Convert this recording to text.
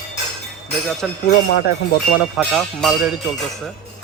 দেখতে পাচ্ছেন পুরো মাঠ এখন বর্তমানে ফাঁকা, মাল রেডি চলতেছে।